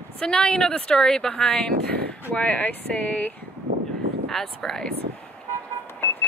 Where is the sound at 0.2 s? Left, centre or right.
Left.